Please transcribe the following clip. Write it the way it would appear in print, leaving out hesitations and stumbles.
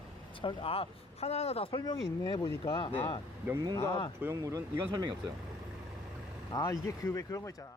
참, 아, 하나하나 다 설명이 있네 보니까. 네. 명문과 조형물은 이건 설명이 없어요. 아, 이게 그 왜 그런 거 있잖아.